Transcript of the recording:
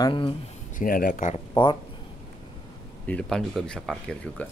Sini ada carport. Di depan juga bisa parkir juga.